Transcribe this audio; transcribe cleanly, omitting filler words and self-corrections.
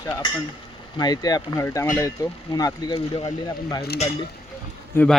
आपण माहिती आहे, आपण हर टायमाला येतो म्हणून आतली काही व्हिडिओ काढली नाही, आपण बाहेरून काढली. मी बाहेर.